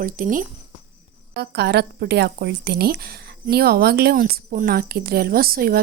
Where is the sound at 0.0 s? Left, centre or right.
Right.